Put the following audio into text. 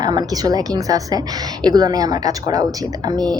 আমার কিছু ল্যাকিংস আছে, এগুলো নিয়ে আমার কাজ করা উচিত। আমি।